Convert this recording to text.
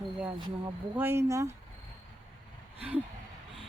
Ayan, mga buhay na.